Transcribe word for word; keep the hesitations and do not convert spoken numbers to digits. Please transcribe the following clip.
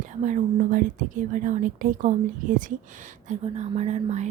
আর অন্যবারের থেকে এবারে অনেকটাই কম লিখেছি, তার কারণ আমার আর মায়ের।